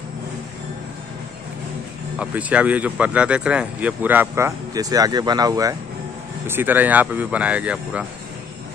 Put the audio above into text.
और पीछे आप ये जो पर्दा देख रहे हैं, ये पूरा आपका जैसे आगे बना हुआ है इसी तरह यहाँ पे भी बनाया गया पूरा।